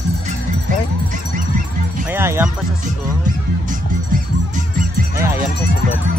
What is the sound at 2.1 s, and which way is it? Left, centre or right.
Speech, centre.